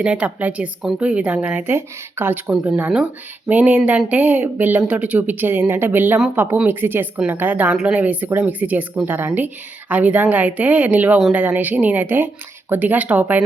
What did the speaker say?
నేనైతే అప్లై చేసుకుంటూ ఈ విధంగానైతే కాల్చుకుంటున్నాను. మెయిన్ ఏంటంటే బెల్లంతో చూపించేది ఏంటంటే బెల్లము పప్పు మిక్సీ చేసుకున్నాం కదా, దాంట్లోనే వేసి కూడా మిక్సీ చేసుకుంటారండి. ఆ విధంగా అయితే నిల్వ ఉండదు అనేసి నేనైతే కొద్దిగా స్టవ్ పైన.